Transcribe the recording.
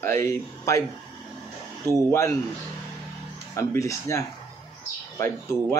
Ay 521. Ang bilis niya. 521.